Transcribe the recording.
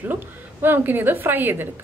അപ്പോൾ നമുക്കിനി ഇത് ഫ്രൈ ചെയ്തെടുക്കാം.